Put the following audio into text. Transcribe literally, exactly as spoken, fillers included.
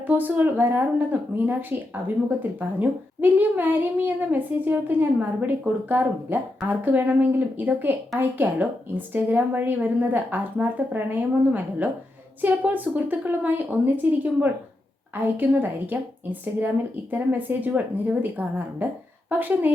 പ്രപ്പോസലുകൾ വരാറുണ്ടെന്നും മീനാക്ഷി അഭിമുഖത്തിൽ പറഞ്ഞു. Will you marry me എന്ന മെസ്സേജുകൾക്ക് ഞാൻ മറുപടി കൊടുക്കാറുമില്ല. ആർക്ക് വേണമെങ്കിലും ഇതൊക്കെ അയക്കാലോ. ഇൻസ്റ്റഗ്രാം വഴി വരുന്നത് ആത്മാർത്ഥ പ്രണയമൊന്നുമല്ലല്ലോ. ചിലപ്പോൾ സുഹൃത്തുക്കളുമായി ഒന്നിച്ചിരിക്കുമ്പോൾ അയക്കുന്നതായിരിക്കാം. ഇൻസ്റ്റഗ്രാമിൽ ഇത്തരം മെസ്സേജുകൾ നിരവധി കാണാറുണ്ട്. പക്ഷേ.